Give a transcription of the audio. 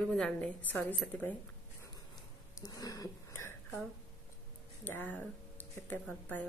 ମୁଁ ଜାଣିନି, ସରି ସେଥିପାଇଁ। ହଉ, ଯାହା ହଉ, ଏତେ ଭଲ ପାଇବା।